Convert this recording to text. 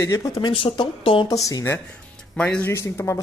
Porque eu também não sou tão tonto assim, né? Mas a gente tem que tomar